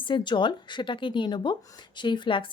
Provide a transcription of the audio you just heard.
জল সেটাকে নিয়ে নেবো। সেই ফ্ল্যাক্স।